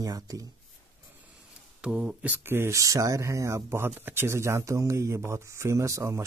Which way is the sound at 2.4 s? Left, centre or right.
Right.